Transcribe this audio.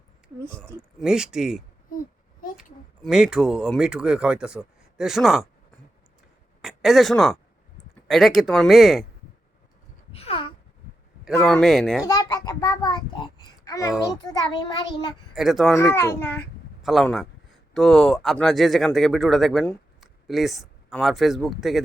মিষ্টি। মিষ্টি। মিঠু, ও মিঠুকে খাওয়াইতেছো। তো শোনো, এই যে শোনো, এটা কি তোমার মেয়ে? হ্যাঁ। এটা তোমার মেয়ে নে? এটার পেটে বাবা আছে। আমার মিঠু আমি মারি না। এটা তোমার মিঠু? ফালাই না। ফালাও না। তো আপনারা যে যেখান থেকে ভিডিওটা দেখবেন, প্লিজ আমার ফেসবুক থেকে।